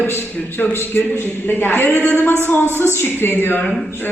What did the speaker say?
Çok şükür, çok şükür. Bu şekilde geldik. Yaradanıma sonsuz şükrediyorum.